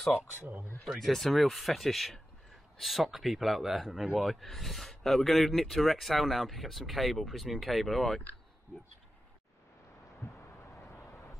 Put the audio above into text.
Socks. Oh, very good. There's some real fetish sock people out there. I don't know why. We're going to nip to Rexall now and pick up some cable, Prysmian cable. All right. Yes.